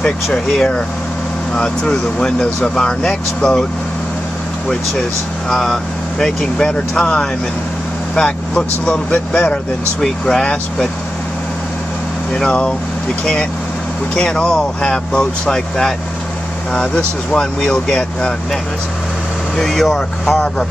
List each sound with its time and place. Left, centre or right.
0.0 s speech: centre
5.5 s speech: centre
9.9 s speech: centre
10.4 s speech: centre
12.4 s speech: centre